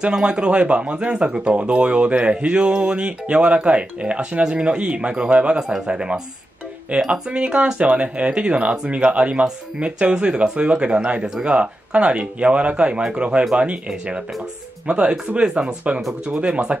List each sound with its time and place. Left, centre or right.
0.0 s speech: centre